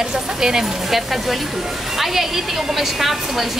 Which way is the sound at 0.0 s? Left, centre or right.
Centre.